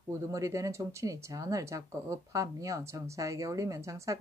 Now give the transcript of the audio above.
우두머리 되는 종친이 잔을 잡고 읍하며 정사에게 올리면 정사가